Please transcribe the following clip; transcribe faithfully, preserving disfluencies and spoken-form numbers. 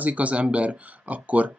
Az ember, akkor.